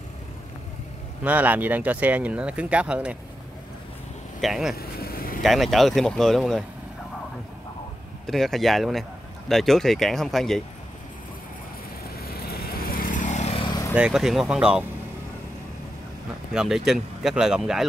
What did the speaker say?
Nó làm gì đang cho xe nhìn nó cứng cáp hơn nè. Cản nè, cản này chở được thêm một người đó mọi người. Tính rất là dài luôn nè. Đời trước thì cản không phải vậy. Đây có thêm một bản đồ. Gầm để chân rất là rộng rãi luôn.